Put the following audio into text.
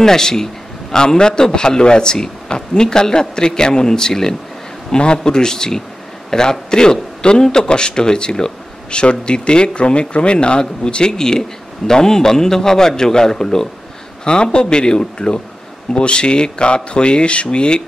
সন্ন্যাসী, আমরা তো ভালো আছি, আপনি কাল রাত্রে কেমন ছিলেন? মহাপুরুষজি, রাত্রে অত্যন্ত কষ্ট হয়েছিল। সর্দিতে ক্রমে ক্রমে নাক বুজে গিয়ে দম বন্ধ হবার জোগাড় হলো, হাঁপও বেড়ে উঠল। বসে কাত হয়ে শুয়ে।